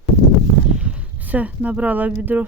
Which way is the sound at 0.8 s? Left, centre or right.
Centre.